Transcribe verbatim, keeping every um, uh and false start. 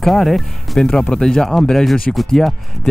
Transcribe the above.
Care, pentru a proteja ambreiajul și cutia.